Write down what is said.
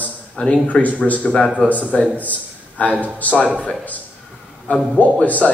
and increased risk of adverse events and side effects. And what we're saying